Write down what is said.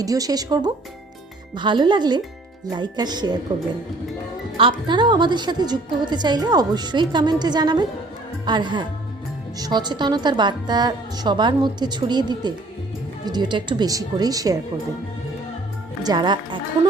Video শেষ করব। ভালো লাগলে লাইক আর শেয়ার করবেন। আপনারাও আমাদের সাথে যুক্ত হতে চাইলে অবশ্যই কমেন্টে জানাবেন। আর হ্যাঁ, সচেতনতার বার্তা সবার মধ্যে ছড়িয়ে দিতে ভিডিওটা একটু বেশি করেই শেয়ার করবেন। যারা এখনও